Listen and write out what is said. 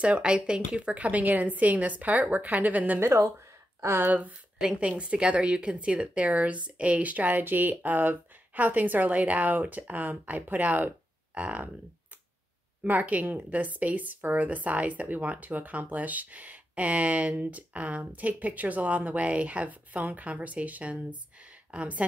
So I thank you for coming in and seeing this part. We're kind of in the middle of putting things together. You can see that there's a strategy of how things are laid out. I put out marking the space for the size that we want to accomplish, and take pictures along the way, have phone conversations, send